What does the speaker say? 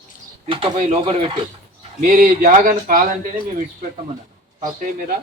తీసుకుపోయి లోపల పెట్టారు. మీరు ఈ జాగాను కాదంటేనే మేము విడిచిపెడతామన్నారు. ఫస్ట్ మీరా.